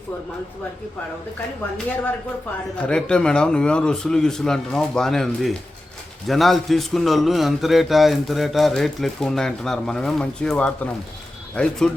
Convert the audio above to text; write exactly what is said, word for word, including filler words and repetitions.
Four months వరకు పాడవదు, కానీ one year వరకు కూడా పాడు. కరెక్టే మేడం, నువ్వేం రుసులు గిసులు అంటున్నావు, బాగానే ఉంది. జనాలు తీసుకున్న వాళ్ళు ఎంత రేటా ఎంత రేటా, రేట్లు ఎక్కువ ఉన్నాయంటున్నారు. మనమేం మంచిగా వాడుతున్నాం. అవి చూడు.